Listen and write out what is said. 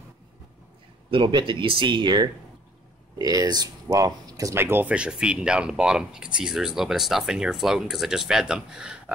Little bit that you see here is, well, because my goldfish are feeding down at the bottom. You can see there's a little bit of stuff in here floating because I just fed them.